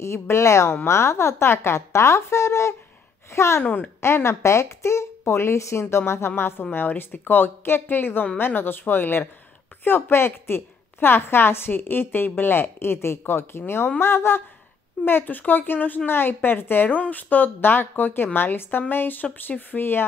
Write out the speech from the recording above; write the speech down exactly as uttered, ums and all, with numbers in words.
Η μπλε ομάδα τα κατάφερε, χάνουν ένα παίκτη, πολύ σύντομα θα μάθουμε οριστικό και κλειδωμένο το spoiler ποιο παίκτη θα χάσει είτε η μπλε είτε η κόκκινη ομάδα, με τους κόκκινους να υπερτερούν στον τάκο και μάλιστα με ισοψηφία.